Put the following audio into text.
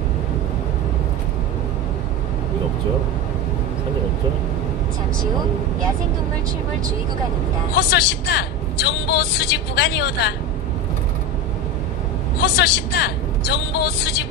일 없죠? 산일 없죠? 잠시 후 야생동물 출몰 주의 구간입니다. 호솔 식당 정보 수집 구간이오다. 호솔 식당 정보 수집.